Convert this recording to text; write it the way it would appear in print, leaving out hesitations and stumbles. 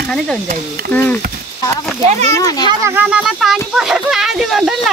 खानै त हुन्छ। खाजा खानालाई पानी परेको आधी घन्टा।